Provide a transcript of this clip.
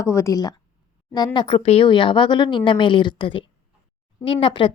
ಆಗುವುದಿಲ್ಲ. ನನ್ನ ಕೃಪೆಯು ಯಾವಾಗಲೂ ನಿನ್ನ ಮೇಲಿರುತ್ತದೆ. ನಿನ್ನ.